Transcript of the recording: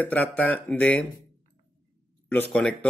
Se trata de los conectores.